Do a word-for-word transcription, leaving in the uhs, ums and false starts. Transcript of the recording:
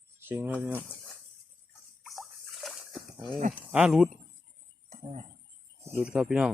เชิงครับพี่น้อง โอ้อ่ะหลุด หลุดครับพี่น้อง